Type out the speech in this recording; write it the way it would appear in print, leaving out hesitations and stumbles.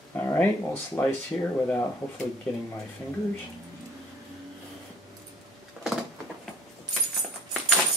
All right, we'll slice here without hopefully getting my fingers.